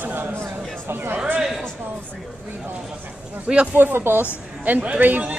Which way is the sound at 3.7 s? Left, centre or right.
Right.